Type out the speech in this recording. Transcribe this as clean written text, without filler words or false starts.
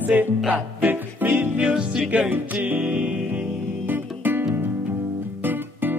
Pra ver Filhos de Gandhi.